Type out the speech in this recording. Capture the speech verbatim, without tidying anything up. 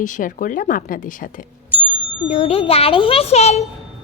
Share করলাম আপনাদের সাথে। দূরে গাড়ি হেসেল।